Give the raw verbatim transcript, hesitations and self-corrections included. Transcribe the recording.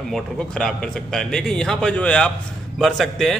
Motor को ख़राब कर सकता है। लेकिन यहाँ पर जो है आप भर सकते हैं।